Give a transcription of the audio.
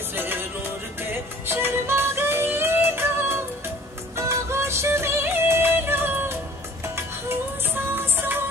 से नूर के। शर्मा गई तो आगोश में लो हो सांसों।